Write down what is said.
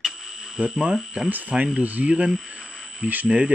Hört mal, ganz fein dosieren, wie schnell der